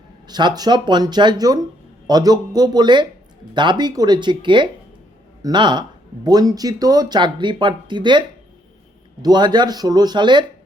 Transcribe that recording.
750 জন অযোগ্য বলে দাবি করেছে কে? না, বঞ্চিত চাকরি প্রার্থীদের 2016 সালের।